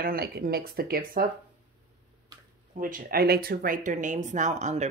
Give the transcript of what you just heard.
I don't like mix the gifts up, which I like to write their names now on their